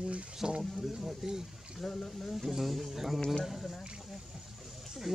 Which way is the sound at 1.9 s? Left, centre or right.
Left.